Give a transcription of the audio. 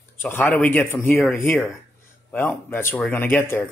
So how do we get from here to here? Well, that's where we're going to get there.